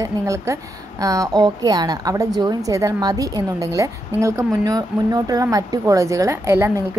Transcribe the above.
നിങ്ങൾക്ക് ഓക്കെ ആണ്, അവിടെ ജോയിൻ ചെയ്താൽ മതി എന്നുണ്ടെങ്കിൽ നിങ്ങൾക്ക് മുന്നോട്ടുള്ള മറ്റു കോളേജുകൾ എല്ലാം നിങ്ങൾക്ക്.